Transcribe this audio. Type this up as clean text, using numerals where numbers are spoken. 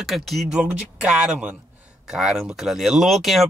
Aqui logo de cara, mano. Caramba, aquilo ali é louco, hein,